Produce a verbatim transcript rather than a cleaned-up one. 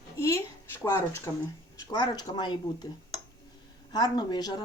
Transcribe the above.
І шкварочками. Шкварочка має бути гарно вижарена.